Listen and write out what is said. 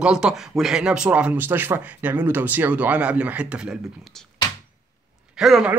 جلطة ولحقناه بسرعة في المستشفى نعمل له توسيع ودعامه قبل ما حتة في القلب تموت. حلوة المعلومة.